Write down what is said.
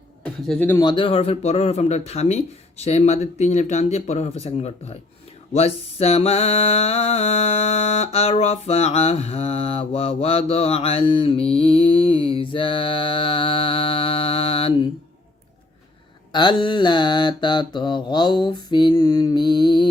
সে যদি মদের হরফের পরের হরফ আমরা থামি, সেই মাদের তিন আলিফ টান দিয়ে পরের হরফে সেকেন্ড করতে হয়। ওয়াসসামাআ রাফাআহা ওয়া ওয়াদাআল মিজান আল্লা তাতগাউ ফিল।